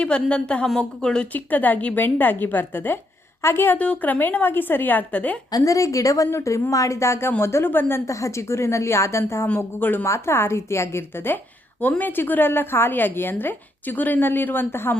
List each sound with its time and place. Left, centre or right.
0.0 s a woman's voice: centre
1.3 s a woman's voice: left
3.8 s a woman's voice: left
5.5 s a woman's voice: left
8.1 s a woman's voice: left